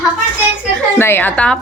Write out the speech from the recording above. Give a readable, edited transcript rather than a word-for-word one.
नाही आता.